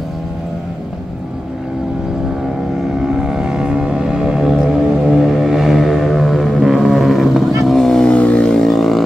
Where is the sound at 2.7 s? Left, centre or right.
Centre.